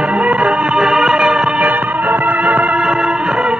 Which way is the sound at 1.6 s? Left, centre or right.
Right.